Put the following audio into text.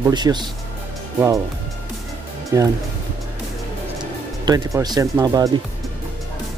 Shoes. Wow. Yan. 20% mga buddy.